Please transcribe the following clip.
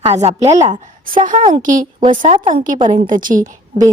आज आपल्याला 6 अंकी व 7 अंकीपर्यंतची.